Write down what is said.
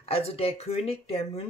Also der König der Münzen.